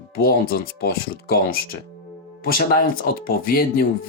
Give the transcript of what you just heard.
błądząc pośród gąszczy. Posiadając odpowiednią